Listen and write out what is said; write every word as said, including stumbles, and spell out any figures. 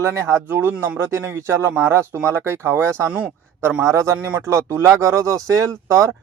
हात जोडून नम्रतेने विचारलं, महाराज, तुम्हाला काही खावयास आणू? तर महाराजांनी म्हटलं, तुला गरज असेल तर.